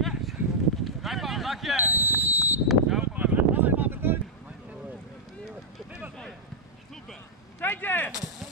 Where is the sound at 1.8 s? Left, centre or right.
Right.